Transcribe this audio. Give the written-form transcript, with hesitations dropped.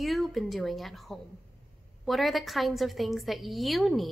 You've been doing at home? What are the kinds of things that you need?